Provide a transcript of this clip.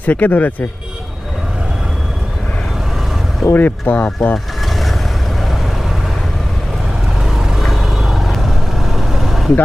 সেকে ধরেছে। ওরে বাবা।